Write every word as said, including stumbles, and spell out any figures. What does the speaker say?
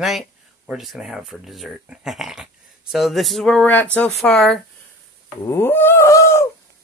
Tonight, we're just gonna have it for dessert. So this is where we're at so far. Ooh!